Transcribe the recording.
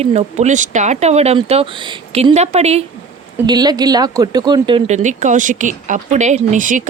నొప్పులు స్టార్ట్ అవ్వడంతో కింద పడి గిల్లగిల్లా కొట్టుకుంటుంటుంది కౌశికి. అప్పుడే నిషిక.